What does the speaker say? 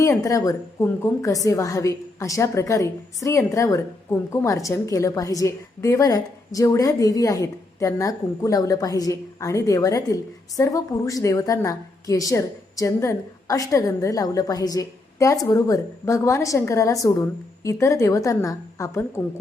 श्रीयंत्रावर कुमकुम कसे वाहावे? अशा प्रकारे श्रीयंत्रावर कुमकुमार्चन केलं पाहिजे. देवाऱ्यात जेवढ्या देवी आहेत त्यांना कुंकू लावलं पाहिजे आणि देवाऱ्यातील सर्व पुरुष देवतांना केशर, चंदन, अष्टगंध लावलं पाहिजे. त्याचबरोबर भगवान शंकराला सोडून इतर देवतांना आपण कुंकू.